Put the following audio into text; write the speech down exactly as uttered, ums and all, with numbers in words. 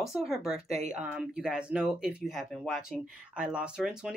Also her birthday. Um, you guys know if you have been watching, I lost her in twenty.